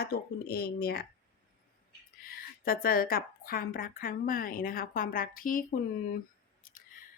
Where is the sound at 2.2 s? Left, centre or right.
Left.